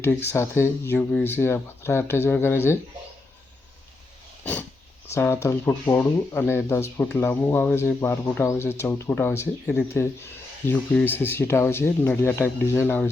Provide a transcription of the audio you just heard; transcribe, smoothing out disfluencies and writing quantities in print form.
સાથે યુપીવીસી આ પતરા અટેચમેન્ટ કરે છે. 3.5 ફૂટ પહોળું અને 10 ફૂટ લાંબુ આવે છે, 12 ફૂટ આવે છે, 14 ફૂટ આવે છે. એ રીતે યુપીવીસી સીટ આવે છે, નળિયા ટાઈપ ડિઝાઇન આવે છે.